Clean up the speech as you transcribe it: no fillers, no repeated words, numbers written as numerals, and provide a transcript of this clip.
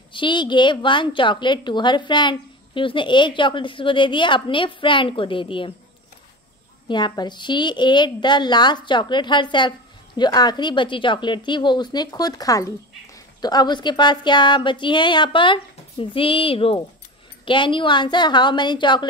She gave one chocolate to her friend. फिर उसने एक चॉकलेट किसको दे दिए? अपने फ्रेंड को दे दिए। यहाँ पर she ate the last chocolate herself. जो आखिरी बची चॉकलेट थी वो उसने खुद खा ली। तो अब उसके पास क्या बची है यहाँ पर? 0। Can you answer how many chocolate?